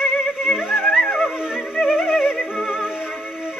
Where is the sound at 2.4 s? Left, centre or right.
Centre.